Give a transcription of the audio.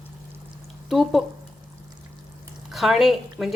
तूप खाणे म्हणजे.